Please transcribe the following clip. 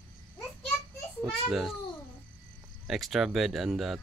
Let's get this. What's that? Extra bed and the